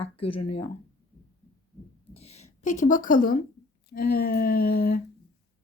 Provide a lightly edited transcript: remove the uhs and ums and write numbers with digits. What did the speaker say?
Görünüyor. Peki bakalım.